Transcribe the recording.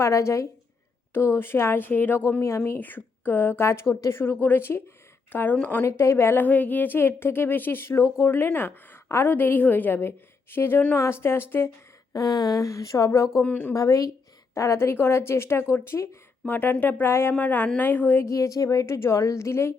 পারা যায়। তো সেই রকমই আমি কাজ করতে শুরু করেছি, কারণ অনেকটাই বেলা হয়ে গিয়েছে। এর থেকে বেশি স্লো করলে না আরও দেরি হয়ে যাবে, সেজন্য আস্তে আস্তে সব রকমভাবেই তাড়াতাড়ি করার চেষ্টা করছি। মাটনটা প্রায় আমার রান্নাই হয়ে গিয়েছে, এবার একটু জল দিলেই।